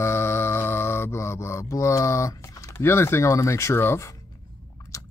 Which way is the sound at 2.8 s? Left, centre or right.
Left.